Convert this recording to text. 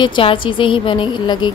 ये चार चीज़ें ही बने लगेगी।